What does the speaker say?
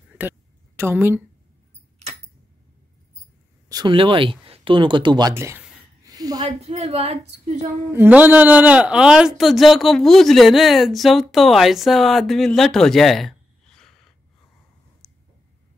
Chowmein. सुन ले भाई, तू उनको तू बात ले। बाद में बात क्यों जाऊं? ना ना ना ना, आज तो जाको बूझ ले ना, जब तो भाई साहब आदमी लट हो जाए।